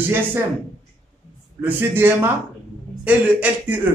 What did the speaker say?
GSM, le CDMA et le LTE.